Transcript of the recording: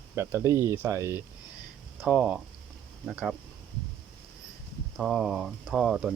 แบตเตอรี่ใส่ ท่อ นะครับ ท่อตัว